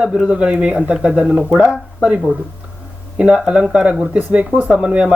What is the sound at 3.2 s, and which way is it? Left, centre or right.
Speech, centre.